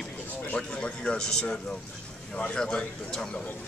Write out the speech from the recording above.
Like you guys just said, you have the time to